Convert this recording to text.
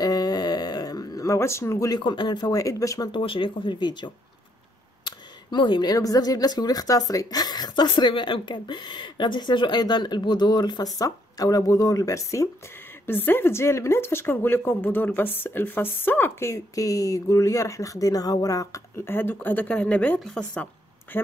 ما بغيتش نقول لكم أنا الفوائد باش ما نطولش عليكم في الفيديو. المهم لأنه بزاف ديال الناس كيقولوا لي اختصري اختصري ما أمكن. غادي تحتاجوا أيضا البذور الفصه اولا بذور البرسيم. بزاف ديال البنات فاش كنقول لكم بذور الفصه كيقولوا لي راه حنا خديناها أوراق، هذاك راه نبات الفصه. حنا.